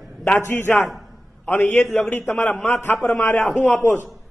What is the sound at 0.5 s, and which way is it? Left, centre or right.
A man's voice, left.